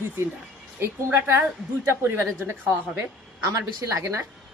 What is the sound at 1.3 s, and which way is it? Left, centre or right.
A woman's voice, right.